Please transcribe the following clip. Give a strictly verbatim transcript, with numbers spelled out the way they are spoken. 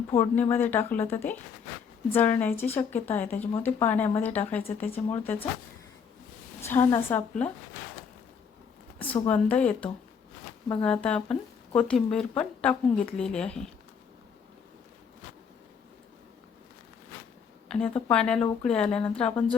फोडणीमध्ये टाकलं तर ते जळण्याची शक्यता आहे, त्याच्यामुळे ते पाण्यामध्ये टाकायचं, त्याच्यामुळे त्याचा छान असा आपला सुगंध येतो. बघा आता आपण कोथिंबीर पण टाकून घेतलेली आहे. आणि आता पाण्याला उकळी आल्यानंतर आपण जो